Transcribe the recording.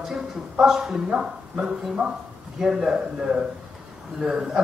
13% من القيمة ديال.